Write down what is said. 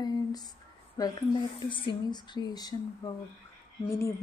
Friends, welcome back to Simi's Creation Vlog, mini.